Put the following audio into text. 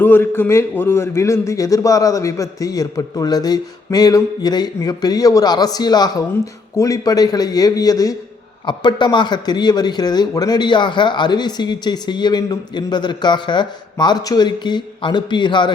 ஒருவருக்கு மேல் ஒருவர் விழுந்து எதிர்பாராத விபத்து ஏற்பட்டுள்ளது. மேலும் இதை மிகப்பெரிய ஒரு அரசியலாகவும் கூலிப்படைகளை ஏவியது அப்பட்டமாக தெரிய வருகிறது. உடனடியாக அறுவை சிகிச்சை செய்ய வேண்டும் என்பதற்காக மார்ச்சுவரிக்கு அனுப்புகிறார்கள்.